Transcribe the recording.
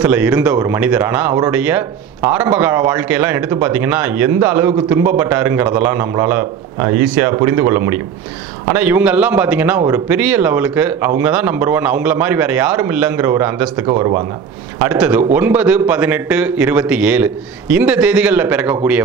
இருந்த ஒரு மனிதர். ஆனால் அவருடைய ஆரம்ப கால வாழ்க்கையெல்லாம் எடுத்து பார்த்தீங்கன்னா எந்த அளவுக்கு துன்பப்பட்டாருங்கிறதெல்லாம் நம்மளால் ஈஸியாக புரிந்து கொள்ள முடியும். ஆனால் இவங்கெல்லாம் பார்த்தீங்கன்னா ஒரு பெரிய லெவலுக்கு அவங்க தான் நம்பர் 1, அவங்கள மாதிரி வேறு யாரும் இல்லைங்கிற ஒரு அந்தஸ்துக்கு வருவாங்க. அடுத்தது 9, 18, 27 இந்த தேதிகளில் பிறக்கக்கூடிய.